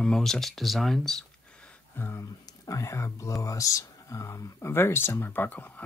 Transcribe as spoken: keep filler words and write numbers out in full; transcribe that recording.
Mozet Designs. Um, I have below us um, a very similar buckle.